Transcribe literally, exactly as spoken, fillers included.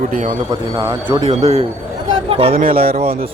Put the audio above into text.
குட்டிங்க வந்து பார்த்தீங்கன்னா ஜோடி வந்து பதினேழாயிரரூபா வந்து.